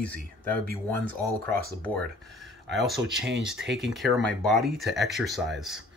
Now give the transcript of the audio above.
Easy. That would be ones all across the board. I also changed taking care of my body to exercise.